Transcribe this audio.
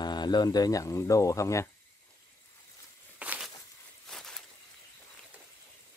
Lên để nhận đồ không nha.